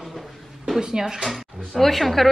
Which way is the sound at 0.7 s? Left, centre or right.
Centre.